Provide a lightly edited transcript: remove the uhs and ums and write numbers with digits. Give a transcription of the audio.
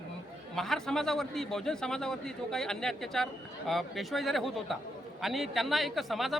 महार समाजावरती, बहुजन समाजावरती जो काही अन्याय अत्याचार पेशवाईद्वारे होत होता आणि त्यांना एक समाजा.